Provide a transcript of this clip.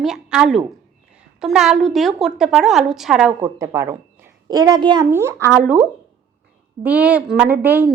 আমি আলু, তোমরা আলু দিয়েও করতে পারো, আলু ছাড়াও করতে পারো। এর আগে আমি আলু দিয়ে মানে দেই।